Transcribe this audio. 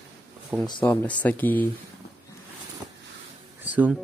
Bung 17.